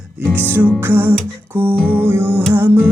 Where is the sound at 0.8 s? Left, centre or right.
Right.